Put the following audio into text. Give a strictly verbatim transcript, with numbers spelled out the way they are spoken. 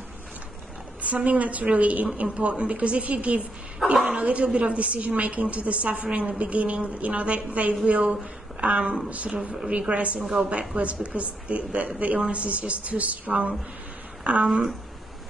Something that's really important, because if you give even a little bit of decision making to the sufferer in the beginning, you know, they, they will um, sort of regress and go backwards because the, the, the illness is just too strong. Um,